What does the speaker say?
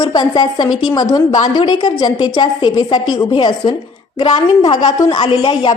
पंचायत समितीमधून बांदिवडेकर जनतेच्या सेवेसाठी उभे असून ग्रामीण भागातून आलेल्या या.